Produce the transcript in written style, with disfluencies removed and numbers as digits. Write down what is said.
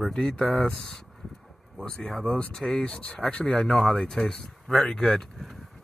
Verditas. We'll see how those taste. Actually, I know how they taste. Very good.